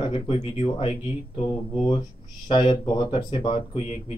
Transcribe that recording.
अगर कोई वीडियो आएगी तो वो शायद बहुत अरसे बाद कोई एक।